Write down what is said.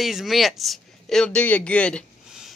These mints. It'll do you good.